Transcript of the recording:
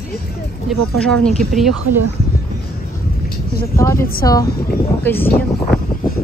Либо пожарники приехали затариться в магазин.